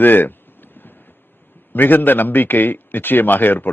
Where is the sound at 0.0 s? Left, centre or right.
Left.